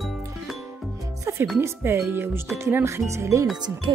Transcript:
صافي بالنسبة هي وجدت لينا، نخليتها ليلة.